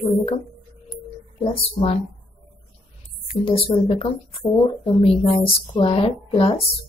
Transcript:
Will become plus 1. This will become 4 omega square plus.